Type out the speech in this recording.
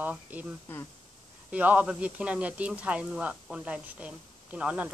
Ja, eben. Ja, aber wir können ja den Teil nur online stellen. Den anderen.